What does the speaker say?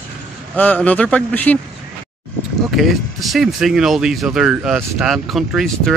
Another big machine. Okay, the same thing in all these other stand countries. They're